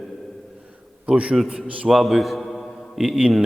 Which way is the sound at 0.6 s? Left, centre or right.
Right.